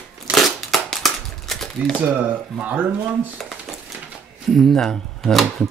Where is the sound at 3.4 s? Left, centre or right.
Centre.